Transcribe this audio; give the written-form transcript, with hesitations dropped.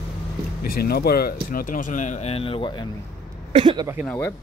Y si no, si no lo tenemos en la página web.